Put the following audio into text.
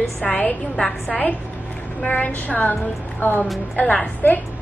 Side, yung back side, meron siyang elastic.